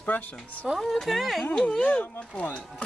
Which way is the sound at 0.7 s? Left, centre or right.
Centre.